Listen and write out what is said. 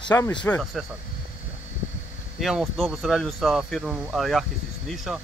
Sami sve? Sve sami. Imamo dobru saradnju sa firmom Ajahis iz Niša.